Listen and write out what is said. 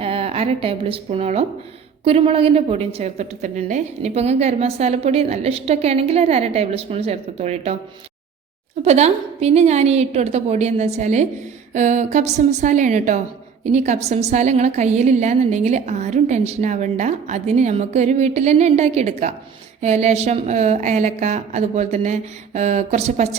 അര ടേബിൾ സ്പൂണോളം കുരുമുളകിന്റെ പൊടിയും ചേർത്തിട്ടിട്ടുണ്ട്. ഇനിയിപ്പോൾ നിങ്ങൾക്ക് ഗരം മസാലപ്പൊടി നല്ല ഇഷ്ടമൊക്കെ ആണെങ്കിൽ ഒരു അര ടേബിൾ സ്പൂൺ ചേർത്തിട്ടോളൂ കേട്ടോ. അപ്പോൾ ഇതാ പിന്നെ ഞാൻ ഈ ഇട്ട് കൊടുത്ത പൊടി എന്താ വെച്ചാൽ കബ്സ മസാലയാണ് കേട്ടോ. ഇനി കബ്സ മസാല നിങ്ങളെ കയ്യിലില്ല എന്നുണ്ടെങ്കിൽ ആരും ടെൻഷൻ ആവണ്ട. അതിന് നമുക്ക് ഒരു വീട്ടിൽ തന്നെ ഉണ്ടാക്കിയെടുക്കാം. ലേശം ഏലക്ക, അതുപോലെ തന്നെ കുറച്ച് പച്ച